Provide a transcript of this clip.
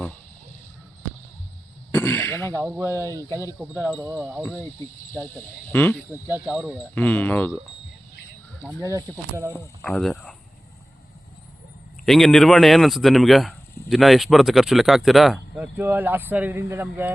ಏನಾಗ ಅವ್ರಿಗೂ ಈ ಕೈಯಲ್ಲಿ ಕೊಟ್ಬಿಟ್ಟಾರೆ ಅವರು. ಅವರು ಕೇಳ್ತಾರೆ. ಕೇಳ್ತಾರೆ ಅವರು. ಹ್ಞೂ, ಹೌದು. ನಮ್ಗೆ ಜಾಸ್ತಿ ಕೊಟ್ಬಿಟ್ಟಾರೆ ಅವರು. ಅದೇ ಹೆಂಗೆ ನಿರ್ವಹಣೆ ಏನು ಅನ್ಸುತ್ತೆ ನಿಮಗೆ? ದಿನ ಎಷ್ಟು ಬರುತ್ತೆ ಖರ್ಚು, ಲೆಕ್ಕ ಹಾಕ್ತೀರಾ? ಖರ್ಚು ಲಾಸ್ಟ್ ಸರ್, ಇದರಿಂದ ನಮಗೆ.